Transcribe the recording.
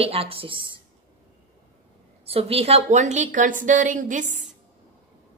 Axis. So we have only considering this.